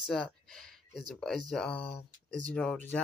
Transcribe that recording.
Up is you know, the